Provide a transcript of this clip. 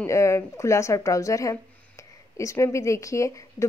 खुला सा ट्राउज़र है। इसमें भी देखिए।